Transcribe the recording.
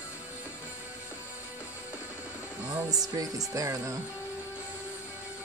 Well, the streak is there though.